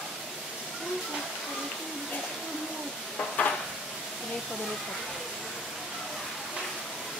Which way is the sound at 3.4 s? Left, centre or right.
Left.